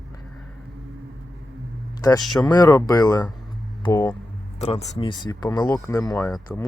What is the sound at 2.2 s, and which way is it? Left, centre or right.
Speech, centre.